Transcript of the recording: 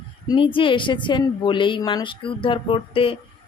নিজে এসেছেন বলেই মানুষকে উদ্ধার করতে।